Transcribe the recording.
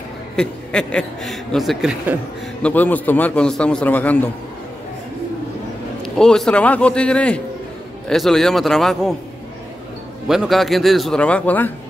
No se crean, no podemos tomar cuando estamos trabajando. Oh, es trabajo, tigre. Eso le llama trabajo. Bueno, cada quien tiene su trabajo, ¿verdad?